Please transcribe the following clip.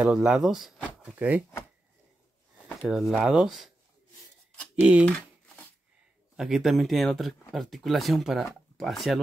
Los lados, ok. Hacia los lados. Y aquí también tienen otra articulación para hacia los